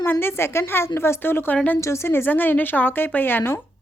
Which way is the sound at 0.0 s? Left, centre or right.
Left.